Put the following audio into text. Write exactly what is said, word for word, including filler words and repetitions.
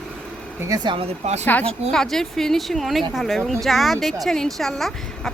ঠিক আছে, আমাদের পাশে কাজ থাকুন। কাজের ফিনিশিং অনেক ভালো এবং দেখেন কত unique যা দেখছেন ইনশাল্লাহ।